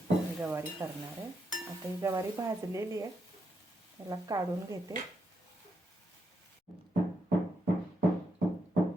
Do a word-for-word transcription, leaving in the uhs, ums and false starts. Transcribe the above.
गवारी करणार आहे. आता ही गवारी भाजलेली आहे, त्याला काढून घेते.